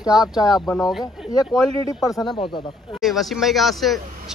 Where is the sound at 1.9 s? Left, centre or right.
Centre.